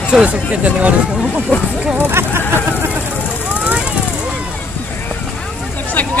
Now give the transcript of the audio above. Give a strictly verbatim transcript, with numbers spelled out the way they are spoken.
Sure, there's some kids in the audience going, oh my God. Looks like.